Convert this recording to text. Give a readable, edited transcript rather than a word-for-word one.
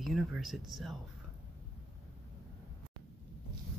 Universe itself.